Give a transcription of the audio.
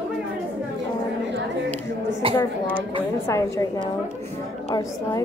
This is our vlog. We're in science right now. Our slide.